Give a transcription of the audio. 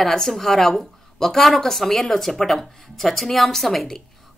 నరసింహారావు ఒకానొక సమయంలో చెప్పటం చర్చనీయాంశమైంది.